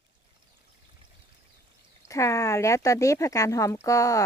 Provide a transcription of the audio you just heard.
ค่ะ แล้วตอนนี้ผักกาดหอมก็